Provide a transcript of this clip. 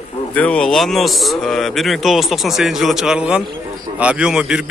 Дэу Ланос, 1998 жылы чыгарылган, объему 1.